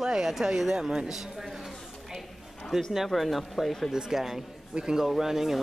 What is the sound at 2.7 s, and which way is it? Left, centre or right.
Speech, centre.